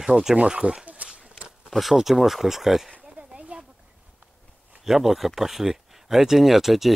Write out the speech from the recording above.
Пошел Тимошку искать. Яблоко пошли. А эти нет, эти.